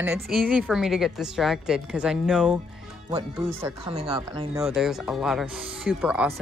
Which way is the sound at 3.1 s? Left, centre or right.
Centre.